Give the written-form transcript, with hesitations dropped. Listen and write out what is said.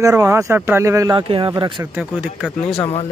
अगर वहाँ से आप ट्राली बैग ला के यहाँ पर रख सकते हैं, कोई दिक्कत नहीं सामान।